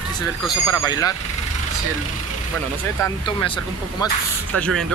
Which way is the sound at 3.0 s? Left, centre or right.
Centre.